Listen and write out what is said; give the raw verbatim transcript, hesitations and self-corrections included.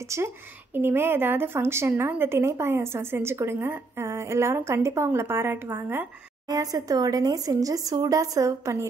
இனிமேல் ஏதாவது ஃபங்க்ஷன்னா இந்த திணை பாயாசம் செஞ்சு கொடுங்க. எல்லோரும் கண்டிப்பாக உங்களை பாராட்டுவாங்க. பாயாசத்தை உடனே செஞ்சு சூடாக சர்வ் பண்ணி.